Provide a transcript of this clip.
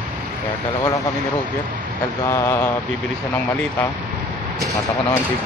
Kaya dalawa lang kami ni Roger. Dahil bibili siya ng malita. At ako naman bibili.